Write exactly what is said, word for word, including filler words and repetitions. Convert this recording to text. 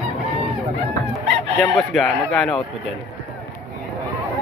Diyan boss ga, magkano out mo dyan?